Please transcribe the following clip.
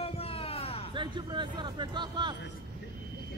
Certinho, professor, apertou a faca.